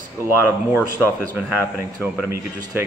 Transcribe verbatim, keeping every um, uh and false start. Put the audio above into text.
A lot of more stuff has been happening to them, but I mean, you could just take